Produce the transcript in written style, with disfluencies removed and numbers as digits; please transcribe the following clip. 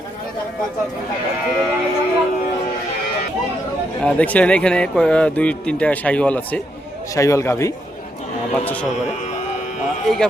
দেখছিলেন এখানে দুই তিনটা শাহিওয়াল আছে, শাহিওয়াল গাভী বাচ্চা সহকারে। এই।